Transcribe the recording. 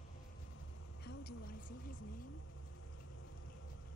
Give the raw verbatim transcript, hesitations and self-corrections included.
How do I see his name?